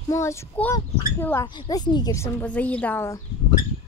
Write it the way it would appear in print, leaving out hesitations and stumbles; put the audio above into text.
Молочко пила, да сникерсом бы заедала.